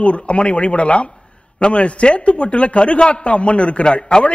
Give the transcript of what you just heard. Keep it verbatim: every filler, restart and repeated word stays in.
அம்மனை வழிபடலாம். நம்ம சேத்துப்பட்டுல கருகாத்த அம்மன் இருக்கிறாள், அவளை.